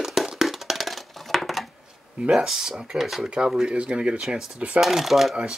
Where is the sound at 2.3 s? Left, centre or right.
Centre.